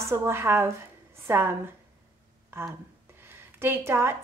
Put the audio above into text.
Also will have some date dots.